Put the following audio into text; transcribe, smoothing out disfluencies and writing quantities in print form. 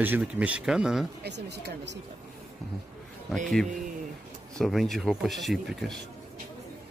Imagino que mexicana, né? Essa é mexicana, sim. Uhum. Aqui só vende roupas típicas.